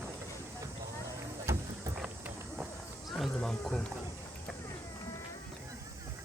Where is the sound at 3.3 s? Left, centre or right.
Centre.